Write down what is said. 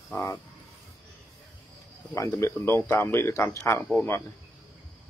បាទ ឡាញ់ទំនាក់ទំនងតាមលេខឬតាមឆាតបងប្អូនបាទ។